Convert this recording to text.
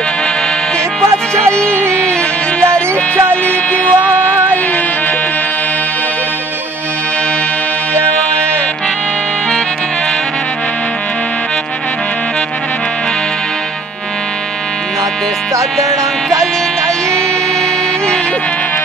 د پادشاهي لري چالي ګوای. نه د ستا دړنګ کلی نه.